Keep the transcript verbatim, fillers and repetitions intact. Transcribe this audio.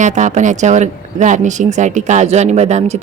आता आपण याच्यावर गार्निशिंगसाठी काजू आणि बदामचे.